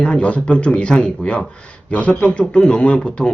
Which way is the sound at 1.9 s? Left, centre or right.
Left.